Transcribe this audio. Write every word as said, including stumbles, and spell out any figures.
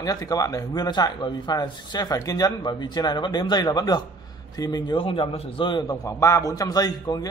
Nhất thì các bạn để nguyên nó chạy, bởi vì file này sẽ phải kiên nhẫn, bởi vì trên này nó vẫn đếm giây là vẫn được. Thì mình nhớ không nhầm nó sẽ rơi vào tầm khoảng ba bốn trăm giây, có nghĩa.